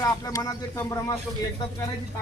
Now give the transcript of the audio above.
आपल्या मनात एक संभ्रम असतो की एकदाच करायची.